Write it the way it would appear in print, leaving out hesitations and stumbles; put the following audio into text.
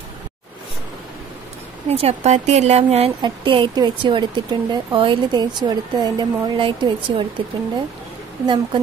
ഇനി ചപ്പാത്തിയെല്ലാം ഞാൻ അട്ടിയായിട്ട് വെച്ച് കൊടുത്തിട്ടുണ്ട്. ഓയിൽ തേച്ച് കൊടുത്ത് അതിന്റെ മുകളിലായിട്ട് വെച്ച് കൊടുത്തിട്ടുണ്ട്. നമുക്ക്.